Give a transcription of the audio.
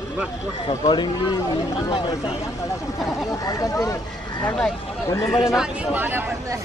Accordingly phone number है ना?